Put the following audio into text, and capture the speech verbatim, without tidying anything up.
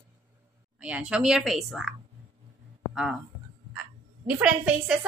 Ayan, show me your face. Wow. Oh. Different faces.